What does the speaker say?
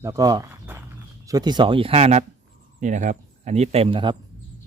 แล้วก็ ชุดที่ 2 อีก 5 นัด นี่นะครับ อันนี้เต็มนะครับ